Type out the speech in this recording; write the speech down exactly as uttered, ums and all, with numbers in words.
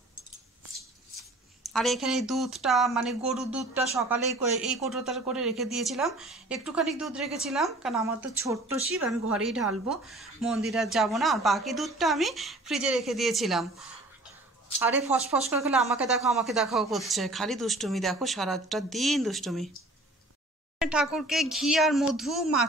আর এখানে দুধটা মানে গরুর দুধটা সকালে এই কৌটোটা করে রেখে দিয়েছিলাম, একটুখানি দুধ রেখেছিলাম, কারণ আমার তো ছোট্ট শিব, আমি ঘরেই ঢালবো, মন্দির আর যাবো না। আর বাকি দুধটা আমি ফ্রিজে রেখে দিয়েছিলাম। আরে ফস ফস করে খেলে আমাকে দেখো আমাকে দেখাও করছে, খালি দুষ্টুমি দেখো, সারাটা দিন দুষ্টুমি। ঠাকুরকে ঘি আর মধু।